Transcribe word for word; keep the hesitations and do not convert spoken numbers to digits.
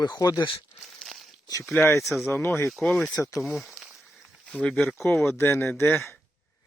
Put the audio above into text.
Ходиш, чіпляється за ноги, колиться, тому вибірково де-не-де.